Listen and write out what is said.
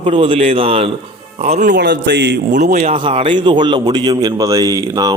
சாப்பிடுவதிலேதான் அருள் வளத்தை முழுமையாக அடைந்து கொள்ள முடியும் என்பதை நாம்.